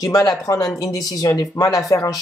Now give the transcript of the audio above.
Du mal à prendre une décision, du mal à faire un